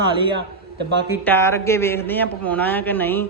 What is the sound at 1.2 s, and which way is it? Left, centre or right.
A man's voice, centre.